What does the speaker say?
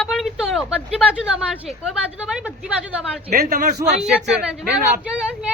પણ બી તોડો, બધી બાજુ દબાણ છે, કોઈ બાજુ દબાણ નહીં, બધી બાજુ દબાણ છે. બેન, તમારો શું આક્ષેપ છે? અહીંયા દબાણ છે. બેન, મારો objection.